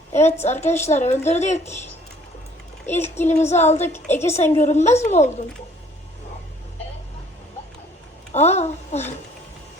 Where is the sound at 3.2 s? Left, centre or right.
Left.